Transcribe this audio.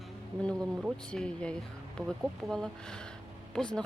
В минулому році я їх повикопувала.